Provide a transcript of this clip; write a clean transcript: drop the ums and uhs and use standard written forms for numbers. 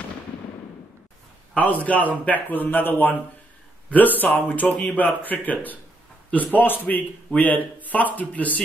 How's it, guys? I'm back with another one. This time we're talking about cricket. This past week we had Faf du Plessis.